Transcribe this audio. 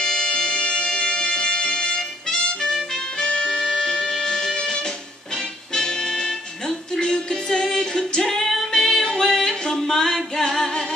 Nothing you could say could tear me away from my guy.